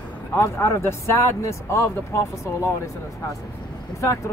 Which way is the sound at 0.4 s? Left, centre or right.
Left.